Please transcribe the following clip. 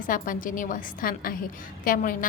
सापांचे निवासस्थान आहे. त्यामुळे.